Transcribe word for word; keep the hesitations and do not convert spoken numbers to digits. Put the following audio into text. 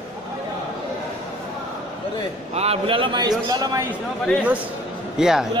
Ah, bulalo mais, bulalo mais, no, pare? Yeah.